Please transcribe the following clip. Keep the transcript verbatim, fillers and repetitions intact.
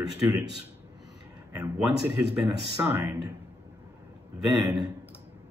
Students. And once it has been assigned, then